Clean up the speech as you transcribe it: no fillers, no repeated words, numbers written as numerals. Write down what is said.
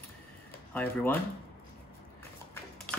Hi everyone.